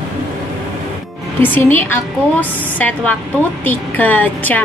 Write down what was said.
Di sini aku set waktu 3 jam.